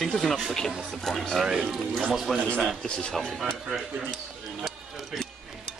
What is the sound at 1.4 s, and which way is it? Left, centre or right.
Speech, centre.